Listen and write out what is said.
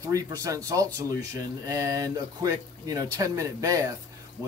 3% salt solution and a quick, 10-minute bath.